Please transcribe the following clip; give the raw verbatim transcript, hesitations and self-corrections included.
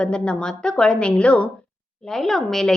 வந்திருந்த மற்ற குழந்தைங்களும் லைலாங் மேலே.